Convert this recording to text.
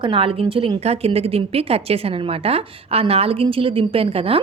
ఒక 4 ఇంచులు ఇంకా కిందకి దింపి కట్ చేశాను అనమాట. ఆ 4 ఇంచులు దింపాను కదా.